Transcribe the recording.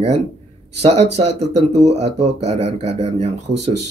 Saat-saat tertentu atau keadaan-keadaan yang khusus.